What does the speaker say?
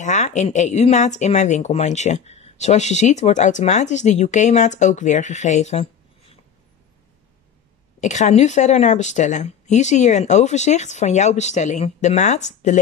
In EU-maat in mijn winkelmandje. Zoals je ziet wordt automatisch de UK-maat ook weergegeven. Ik ga nu verder naar bestellen. Hier zie je een overzicht van jouw bestelling, de maat, de